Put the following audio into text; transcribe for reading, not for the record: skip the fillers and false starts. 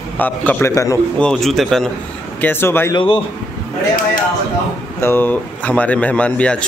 आप कपड़े पहनो, वो जूते पहनो। कैसे हो भाई लोगों? तो हमारे मेहमान भी आ।